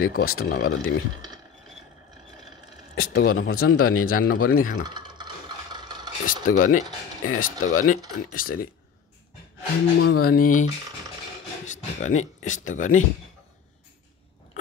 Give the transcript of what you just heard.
कष्ट नगर तिमी, यस्तो गर्नुपर्छ नि त, अनि जान्नु पऱ्यो नि खान। यस्तो गर्ने, यस्तो गर्ने, अनि यसरी गर्ने, यस्तो गर्ने, यस्तो गर्ने।